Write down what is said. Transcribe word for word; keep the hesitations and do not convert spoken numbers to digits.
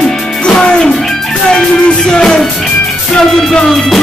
Lying, begging to be saved. Broken bones.